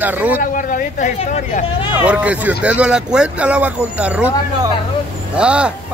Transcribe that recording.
Ruth. La guardadita historia. Porque si usted no la cuenta, la va a contar Ruth. Ah.